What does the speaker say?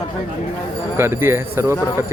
गर्दी आहे. सर्व प्रकारचे.